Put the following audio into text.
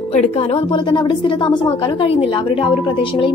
എടുക്കാനോ അതുപോലെ തന്നെ അവിടെ സ്ഥിരതാമസമാക്കാനോ കഴിയുന്നില്ല. അവരുടെ ആ ഒരു പ്രദേശങ്ങളിൽ.